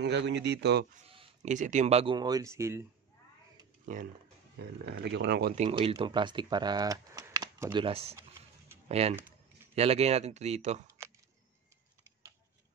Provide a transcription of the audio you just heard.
Ang gagawin nyo dito is ito yung bagong oil seal. Yan. Yan. Lagyan ko ng konting oil tong plastic para madulas. Ayan. Ilalagay natin to dito.